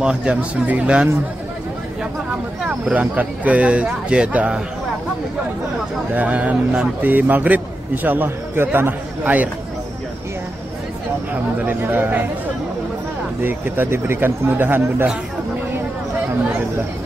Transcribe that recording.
Jam 9 berangkat ke Jeddah dan nanti maghrib insyaallah ke tanah air. Alhamdulillah. Jadi kita diberikan kemudahan, Bunda. Alhamdulillah.